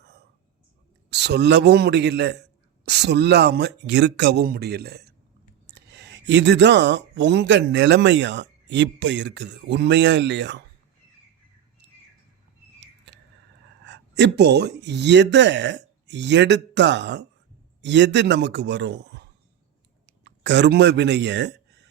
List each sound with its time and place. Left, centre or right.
1.1 s speech: right
13.8 s speech: right